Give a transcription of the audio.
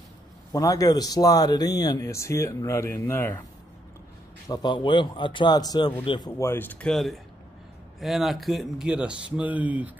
When I go to slide it in, it's hitting right in there. So I thought, well, I tried several different ways to cut it, and I couldn't get a smooth